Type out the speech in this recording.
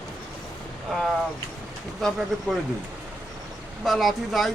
সুতা প্যাকেট করে দিই বা লাথি যাই।